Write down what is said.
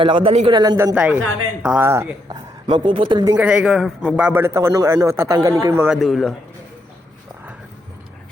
Ako, dalhin ko na lang doon, tay. Sa amin. Ah. Sige. Magpuputol din kasi ako. Magbabalot ako nung ano, tatanggalin ko yung mga dulo.